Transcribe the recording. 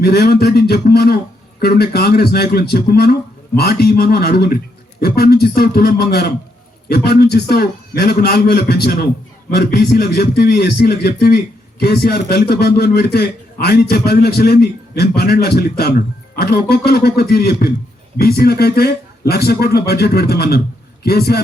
మీరు రేవంత్ రెడ్డిని చెప్పుమాను, ఇక్కడ ఉండే కాంగ్రెస్ నాయకులను చెప్పుమాను, మాట ఇమ్మను అని అడుగుండ్రి. ఎప్పటి నుంచి ఇస్తావు తులం బంగారం? ఎప్పటి నుంచి ఇస్తావు నెలకు 4,000 పెన్షను? మరి బీసీలకు చెప్తివి, ఎస్సీలకు చెప్తివి, కేసీఆర్ దళిత బంధు అని పెడితే ఆయన ఇచ్చే 10 లక్షలేంది, నేను 12 లక్షలు ఇస్తా అన్నాడు. అట్లా ఒక్కొక్కరు ఒక్కొక్క తీరు చెప్పింది. బీసీలకైతే 1,00,000 కోట్ల బడ్జెట్ పెడతామన్నారు. కేసీఆర్.